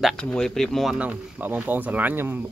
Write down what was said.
ដាក់ជាមួយព្រៀបមន់ហ្នឹងបើបងប្អូនស្រឡាញ់ខ្ញុំ។